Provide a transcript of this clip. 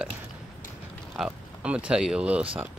I'm going to tell you a little something.